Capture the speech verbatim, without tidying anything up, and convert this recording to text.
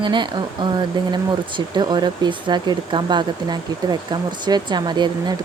ഇങ്ങനെ ഇതിങ്ങനെ മുറിച്ചിട്ട് ഓരോ പീസാക്കി എടുക്കാൻ പാകത്തിനാക്കിയിട്ട് വെക്കാം. മുറിച്ച് വെച്ചാൽ മതി, അതിൽ നിന്ന്.